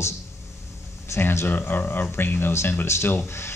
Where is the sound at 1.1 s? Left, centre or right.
Left.